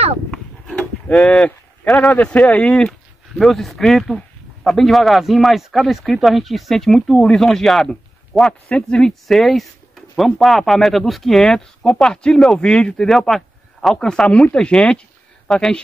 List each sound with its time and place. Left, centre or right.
0.3 s a sound: centre
1.0 s speech: centre
2.1 s speech: left
2.9 s speech: centre
8.6 s speech: centre
9.3 s speech: centre
13.1 s a sound: centre
13.9 s speech: centre
15.5 s speech: centre